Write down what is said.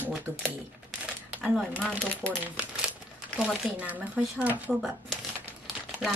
โอตุกี อร่อยมากทุกคน ปกตินะไม่ค่อยชอบพวกแบบ รา